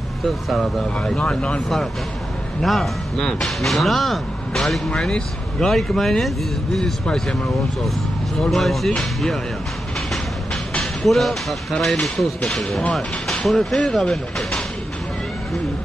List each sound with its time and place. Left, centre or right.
0.2 s speech: centre
0.9 s speech: centre
2.6 s speech: centre
5.7 s speech: centre
8.4 s speech: centre
10.8 s speech: centre